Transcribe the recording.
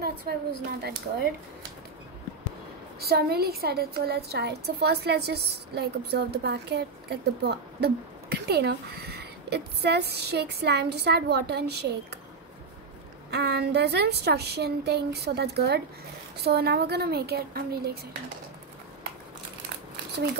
That's why it was not that good. So I'm really excited, so let's try it. So first let's just like observe the packet, like the container. It says shake slime, just add water and shake. And there's an instruction thing, so that's good. So now we're gonna make it. I'm really excited. So we